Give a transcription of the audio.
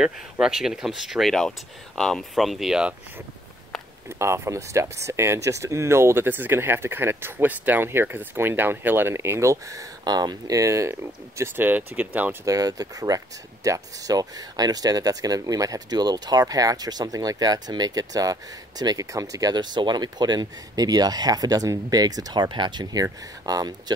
We're actually going to come straight out from the steps, and just know that this is going to have to kind of twist down here because it's going downhill at an angle, just to get down to the correct depth. So I understand that we might have to do a little tar patch or something like that to make it come together. So why don't we put in maybe a half a dozen bags of tar patch in here, just.